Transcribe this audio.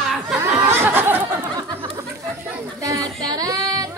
Tataran!